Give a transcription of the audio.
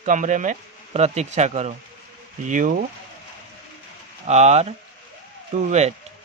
कमरे में प्रतीक्षा करो। You are to wait.